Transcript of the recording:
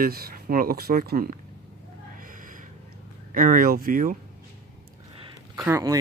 Is what it looks like from aerial view. Currently.